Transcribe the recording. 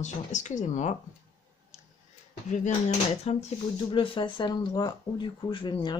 Excusez-moi. Je vais venir mettre un petit bout de double face à l'endroit où du coup je vais venir